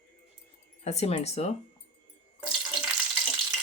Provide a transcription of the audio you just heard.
ಹಸಿಮೆಣಸು.